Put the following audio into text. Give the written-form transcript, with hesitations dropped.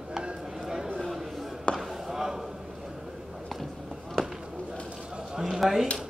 भाई।